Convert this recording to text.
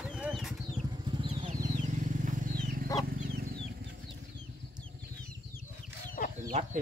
เป็นวัดที่